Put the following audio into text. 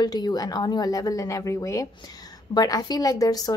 To you and on your level in every way. But I feel like there's